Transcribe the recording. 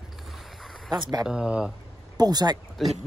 That's bad. Ballsack.